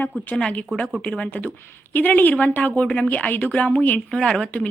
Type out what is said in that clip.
ಕುಚ್ಚನಾಗಿ ಕೂಡ ಕೊಟ್ಟಿರುವಂಥದ್ದು. ಇದರಲ್ಲಿ ಇರುವಂತಹ ಗೋಲ್ಡ್ ನಮಗೆ 5 ಗ್ರಾಮು 860.